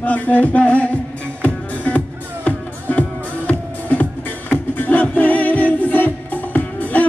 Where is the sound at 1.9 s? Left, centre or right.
Left.